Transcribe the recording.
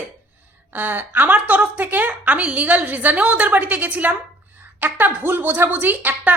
আমার তরফ থেকে আমি লিগাল রিজনেও ওদের বাড়িতে গেছিলাম। একটা ভুল বোঝাবুঝি, একটা।